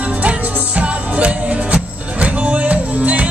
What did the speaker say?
Patch beside the bank of the river where.